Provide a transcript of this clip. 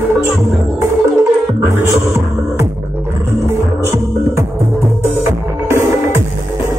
(no speech)